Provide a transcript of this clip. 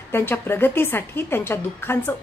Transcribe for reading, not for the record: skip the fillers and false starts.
त्यांच्या प्रगतीसाठी, त्यांच्या दुःखांचं.